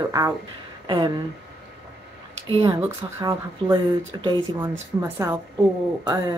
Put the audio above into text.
Out. Yeah, looks like I'll have loads of daisy ones for myself, or